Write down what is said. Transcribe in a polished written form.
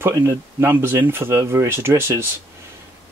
Putting the numbers in for the various addresses.